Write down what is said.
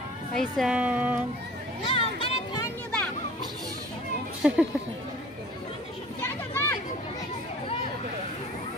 Hi, Sam. No, I'm gonna turn you back. Turn you back.